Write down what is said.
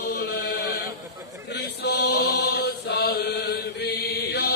Hristos a înviat.